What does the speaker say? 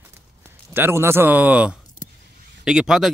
자르고 나서 여기 바닥.